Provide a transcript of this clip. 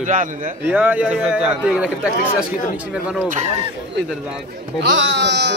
Ja, tegen dat je 86 schiet er niks meer van over. Inderdaad.